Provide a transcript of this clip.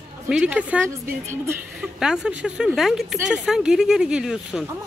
Melike sen Beni tanıdı. Ben sana bir şey söyleyeyim. Ben gittikçe sen geri geri geliyorsun. Ama